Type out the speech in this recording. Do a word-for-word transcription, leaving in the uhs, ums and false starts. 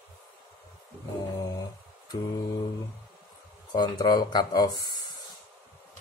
Modul kontrol cut off.